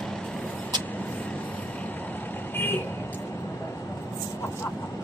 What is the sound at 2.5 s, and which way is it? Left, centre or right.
Vehicle, left.